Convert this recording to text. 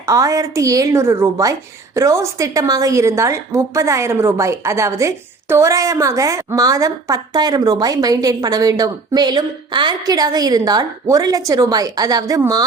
1700 ரூபாய், ரோஸ் திட்டமாக இருந்தால் 30,000 ரூபாய், அதாவது தோராயமாக மாதம் 10,000 ரூபாய் மெயின்டைன் பண்ண வேண்டும். மேலும் ஆர்கிடாக இருந்தால் 1,00,000 ரூபாய், அதாவது